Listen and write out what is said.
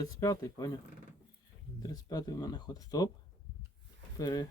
35-й, поняв? 35-й у мене ход. Стоп.